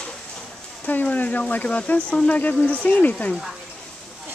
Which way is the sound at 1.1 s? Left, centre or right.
Left.